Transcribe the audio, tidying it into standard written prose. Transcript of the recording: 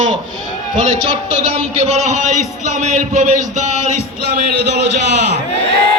ফলে চট্টগ্রামকে বলা হয় ইসলামের প্রবেশদ্বার, ইসলামের দরজা।